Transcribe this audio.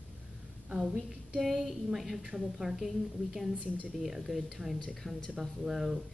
A weekday, you might have trouble parking. Weekends seem to be a good time to come to Buffalo.